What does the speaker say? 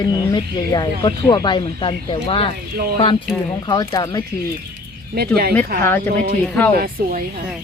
เป็นเม็ดใหญ่ ๆ ก็ทั่วใบเหมือนกัน แต่ว่าความถี่ของเขาจะไม่ถี่ เม็ดใหญ่ จุดเม็ดขาวจะไม่ถี่เท่า ขึ้นมาสวยค่ะ